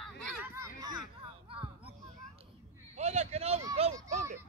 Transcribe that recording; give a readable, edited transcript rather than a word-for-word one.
Hadi Davut, Davut, Konde.